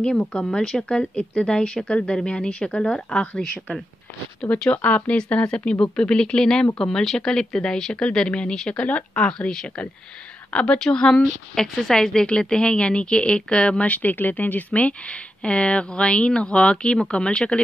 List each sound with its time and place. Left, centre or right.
0.0 s a woman's voice: centre
4.5 s a woman's voice: left
10.5 s a woman's voice: centre